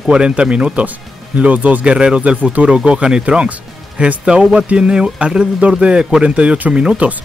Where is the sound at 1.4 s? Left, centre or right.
Right.